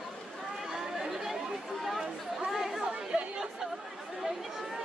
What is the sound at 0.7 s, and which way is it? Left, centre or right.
Chatter, centre.